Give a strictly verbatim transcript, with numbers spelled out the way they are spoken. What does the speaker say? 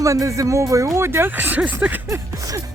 У мене зимовий одяг, щось таке.